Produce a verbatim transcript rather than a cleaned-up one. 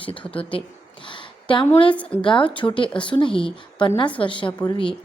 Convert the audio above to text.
होत होते. त्यामुळेच गाव छोटे असूनही पन्नास वर्षापूर्वी.